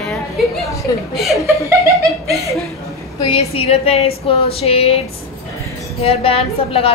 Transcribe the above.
तो ये सीरत है, इसको shades, hair band सब लगा।